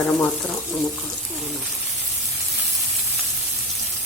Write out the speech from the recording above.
മാത്രം നമുക്ക്.